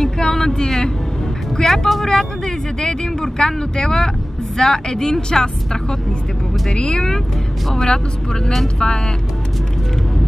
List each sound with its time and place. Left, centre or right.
0.2 s vehicle: centre
1.6 s speech: centre
2.0 s speech: left